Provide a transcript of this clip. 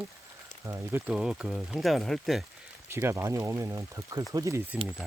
이것도 그 성장을 할 때 비가 많이 오면은 더 클 소질이 있습니다.